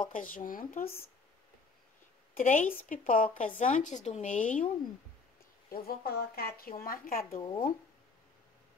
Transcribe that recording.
Juntos, 3 pipocas antes do meio. Eu vou colocar aqui um marcador.